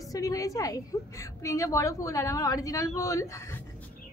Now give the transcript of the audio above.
হয়ে যায়। প্রিঞ্জা বড় ফুল আর আমার অরিজিনাল ফুল।